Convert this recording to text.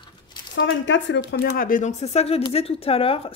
124, c'est le premier AB. Donc c'est ça que je disais tout à l'heure.